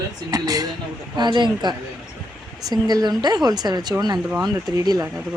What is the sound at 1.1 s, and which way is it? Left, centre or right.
Speech, right.